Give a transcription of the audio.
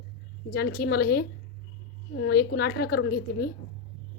म्हणजे आणखी मला हे एकूण 18 करून घेते मी.